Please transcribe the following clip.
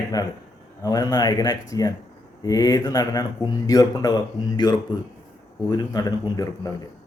ആൾ അവനെ നായകനാക്കി ചെയ്യാൻ ഏത് നടനാണ് കുണ്ടിയുറപ്പുണ്ടാവുക? കുണ്ടിയുറപ്പ് ഒരു നടനും കുണ്ടിയുറപ്പുണ്ടാവില്ല.